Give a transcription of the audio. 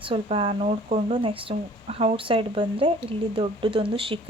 ಸ್ವಲ್ಪ ನೋಡಿಕೊಂಡು next outside ಬಂದರೆ ಇಲ್ಲಿ ದೊಡ್ಡದೊಂದು.